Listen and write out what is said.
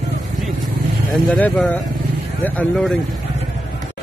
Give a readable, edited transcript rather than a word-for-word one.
And the labor, they unloading.